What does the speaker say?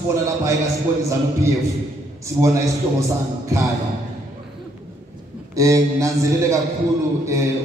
Sibona lapha, hayi, kasiboni ZANU PF, sibona isihlobo sangikhaya. Nginanzelele kakhulu.